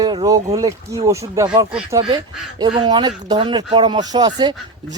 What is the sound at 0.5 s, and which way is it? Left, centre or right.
Speech, centre.